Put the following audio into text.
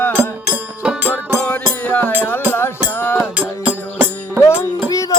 সুন্দর করিয়া আল্লাহ সাজাইল রে। রং।